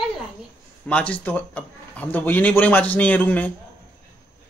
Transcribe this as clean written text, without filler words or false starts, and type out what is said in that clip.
माचिस तो अब हम तो ये नहीं बोलेंगे माचिस नहीं है रूम में।